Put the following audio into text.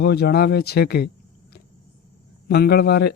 જણાવે છે કે મંગળવારે.